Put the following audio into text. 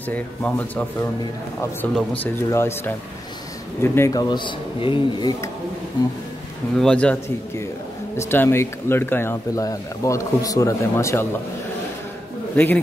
से मोहम्मद ज़फ़र आप सब लोगों से जुड़ा इस टाइम। जुड़ने का बस यही एक वजह थी कि इस टाइम एक लड़का यहाँ पे लाया गया, बहुत खूबसूरत है माशाअल्लाह। लेकिन।